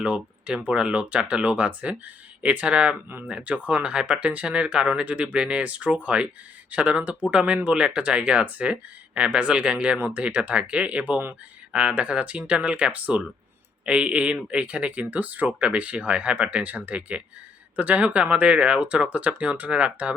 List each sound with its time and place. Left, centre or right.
0.0 s speech: right